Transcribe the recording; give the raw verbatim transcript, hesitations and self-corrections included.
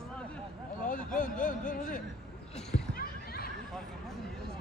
Hadi hadi dön dön dön hadi.